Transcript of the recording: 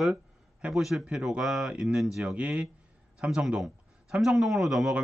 해보실 필요가 있는 지역이 삼성동. 삼성동으로 넘어가면.